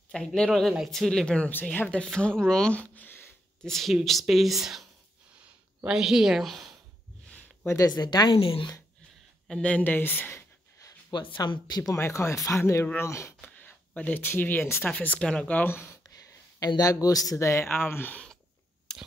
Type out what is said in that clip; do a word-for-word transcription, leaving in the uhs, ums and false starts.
It's like literally like two living rooms. So you have the front room, this huge space right here where there's the dining, and then there's what some people might call a family room where the T V and stuff is gonna go. And that goes to the um